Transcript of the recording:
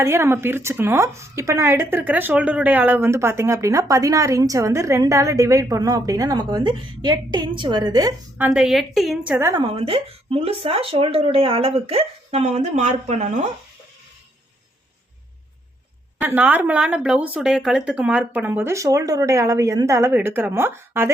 அதையே நம்ம பிரிச்சுக்கணும். இப்போ நான் எடுத்திருக்கிற ஷோல்டருடைய அளவு வந்து பார்த்தீங்க அப்படின்னா 16 இன்ச்சை வந்து ரெண்டால் டிவைட் பண்ணோம் அப்படின்னா நமக்கு வந்து 8 இன்ச் வருது. அந்த 8 இன்ச்சை தான் நம்ம வந்து முழுசாக ஷோல்டருடைய அளவுக்கு நம்ம வந்து மார்க் பண்ணணும். நார்மலான ப்ளவுஸுடைய கழுத்துக்கு மார்க் பண்ணும்போது ஷோல்டருடைய அளவு எந்த அளவு எடுக்கிறோமோ அதே